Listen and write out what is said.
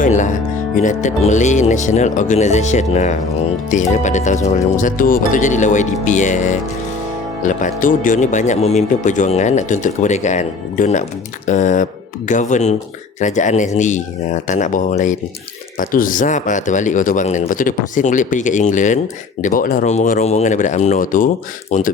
Lah United Malay National Organisation. Nah, orang putih pada tahun 1951. Lepas tu jadilah YDP eh. Lepas tu dia ni banyak memimpin perjuangan nak tuntut kemerdekaan. Dia nak govern kerajaan dia sendiri, tak nak bawah orang lain. Lepas tu zap, terbalik kau tu bang. Lepas tu dia pusing balik pergi ke England. Dia bawa lah rombongan-rombongan daripada UMNO tu untuk